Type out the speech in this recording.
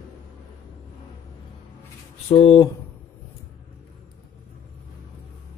So.